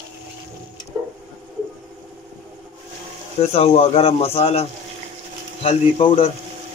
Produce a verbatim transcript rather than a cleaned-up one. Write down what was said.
पिसा हुआ गरम मसाला, हल्दी पाउडर।